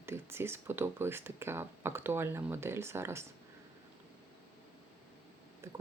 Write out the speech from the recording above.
Ці сподобались, така актуальна модель зараз.